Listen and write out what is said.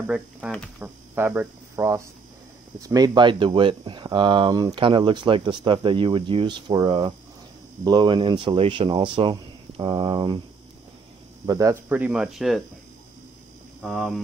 Plant Fabric Frost. It's made by DeWit. Kind of looks like the stuff that you would use for blow-in insulation also. But that's pretty much it.